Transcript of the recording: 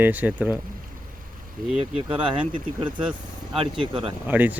हे क्षेत्र? हे 1 एकर आहे आणि ते तिकडचं 2.5 एकर आहे. 2.5.